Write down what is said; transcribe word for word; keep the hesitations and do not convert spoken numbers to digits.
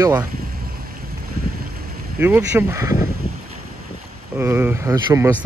Дело. И, в общем, э, о чем мы.